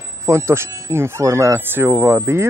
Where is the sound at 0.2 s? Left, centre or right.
Right.